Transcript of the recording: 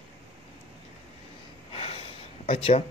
Accha.